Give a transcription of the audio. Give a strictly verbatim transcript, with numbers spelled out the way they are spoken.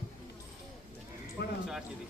પણ.